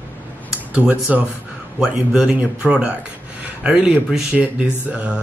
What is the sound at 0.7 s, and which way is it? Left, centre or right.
Speech, centre.